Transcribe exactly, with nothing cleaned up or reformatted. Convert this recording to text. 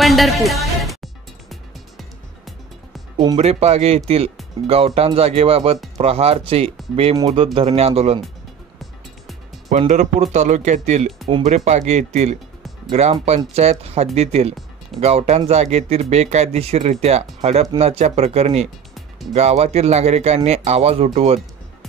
पंढरपूर. उंबरे पागे येथील गावठाण जागेबाबत प्रहारचे बेमुदत धरणे आंदोलन. पंढरपूर तालुक्यातील उंबरे पागे येथील ग्रामपंचायत हद्दीतील गावठाण जागेतील बेकायदेशीररित्या हडपण्याच्या प्रकरणी गावातील नागरिकांनी आवाज उठवत.